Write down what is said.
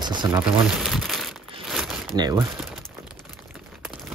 Is this another one? No.